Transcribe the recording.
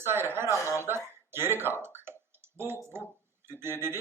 Her anlamda geri kaldık. Bu dediğim